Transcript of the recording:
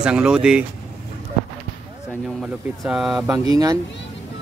Isang Lodi. Sa inyong malupit sa banggingan.